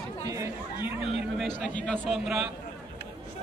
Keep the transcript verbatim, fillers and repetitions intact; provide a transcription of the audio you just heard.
Bir yirmi yirmi beş dakika sonra.